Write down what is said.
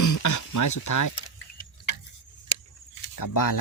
อ่ะไม้สุดท้าย กลับบ้านแล้ว